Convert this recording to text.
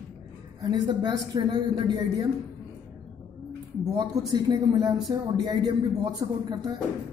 And is the best trainer in the DIDM. बहुत कुछ सीखने को मिला है उनसे और DIDM भी बहुत सपोर्ट करता है।